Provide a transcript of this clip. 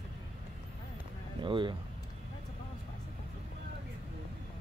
Oh yeah.